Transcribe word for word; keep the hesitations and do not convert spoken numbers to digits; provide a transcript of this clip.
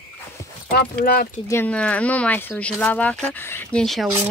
Patru lapte din, nu mai suge la vacă, din șaun.